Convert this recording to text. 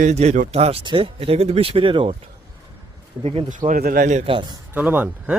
যে রোডটা আসছে এটা কিন্তু 20 ফিটের রোড, এটা কিন্তু সোয়ারেজের লাইনের কাজ চলমান। হ্যাঁ।